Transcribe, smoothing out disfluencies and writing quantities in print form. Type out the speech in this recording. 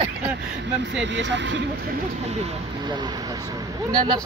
ما مسالياش، عرفتي اليوم تخدموا تخليوها. لا ما نقدرش. لا لا.